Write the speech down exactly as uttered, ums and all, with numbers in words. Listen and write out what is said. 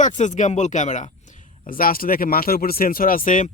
Axis gimbal camera. Just দেখে মাথার উপরে সেন্সর আছে।